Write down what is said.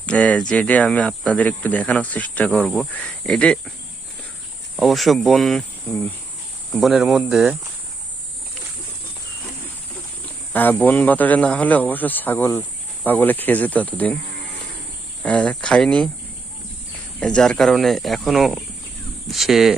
যেটা আমি আপনাদের একটু দেখানোর চেষ্টা করব। এটা অবশ্য বনের মধ্যে বন বাতরে না হলে অবশ্য ছাগল পাগলে খেয়ে যেত এতদিন, খাইনি, যার কারণে এখনো সে।